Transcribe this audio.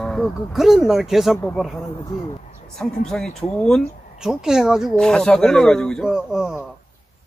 그런 날 계산법을 하는 거지. 상품성이 좋은 좋게 해가지고 다수확을 내가지고, 그죠?